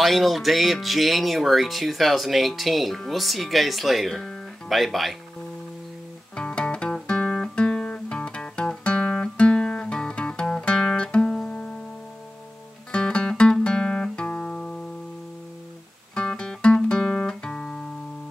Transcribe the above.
Final day of January 2018. We'll see you guys later. Bye-bye.